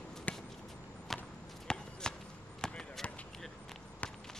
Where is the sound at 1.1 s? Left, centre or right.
Centre.